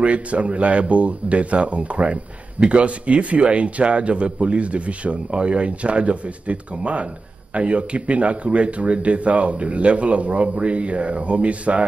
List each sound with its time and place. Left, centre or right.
0.0 s a man's voice: right